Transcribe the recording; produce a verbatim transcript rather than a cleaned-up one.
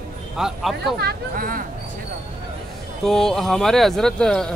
आ, आपका तो हमारे हज़रत।